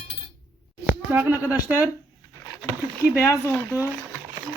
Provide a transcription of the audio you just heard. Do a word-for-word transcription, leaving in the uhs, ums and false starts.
Bakın arkadaşlar. Küpki beyaz oldu.